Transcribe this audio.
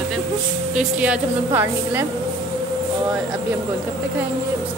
तो इसलिए आज हम लोग बाहर निकले और अभी हम गोलगप्पे खाएंगे।